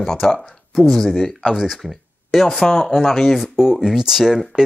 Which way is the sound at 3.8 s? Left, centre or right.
Centre.